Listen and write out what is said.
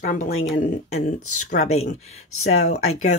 Scrumbling and scrubbing. So I go